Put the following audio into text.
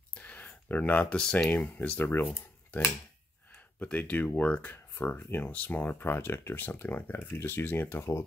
They're not the same as the real thing, but they do work for, you know, a smaller project or something like that. If you're just using it to hold